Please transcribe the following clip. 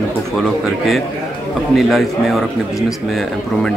को फॉलो करके अपनी लाइफ में और अपने बिज़नेस में इम्प्रूवमेंट।